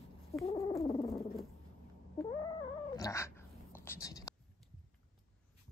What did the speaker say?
あ、こっちついてた。